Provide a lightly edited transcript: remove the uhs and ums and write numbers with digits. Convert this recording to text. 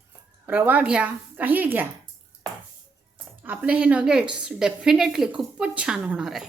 रवा घ्या, काही घ्या. आपले हे नगेट्स डेफिनेटली खूपच छान होणार आहे.